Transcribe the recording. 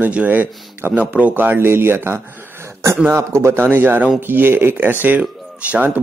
जो है अपना प्रो कार्ड ले लिया था। मैं आपको बताने जा रहा हूं कि ये एक ऐसे शांत।